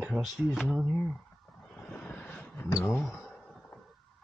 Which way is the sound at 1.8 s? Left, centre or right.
Centre.